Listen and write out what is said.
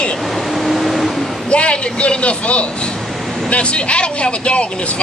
Why isn't it good enough for us? Now, see, I don't have a dog in this fight.